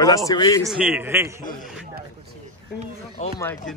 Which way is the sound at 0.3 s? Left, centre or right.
Centre.